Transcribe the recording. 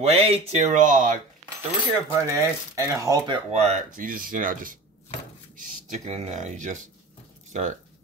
Way too long. So we're gonna put it in and hope it works. You just, you know, just stick it in there. You just start.